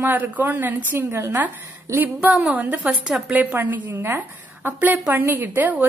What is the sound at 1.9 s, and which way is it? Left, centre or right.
A woman's voice, right.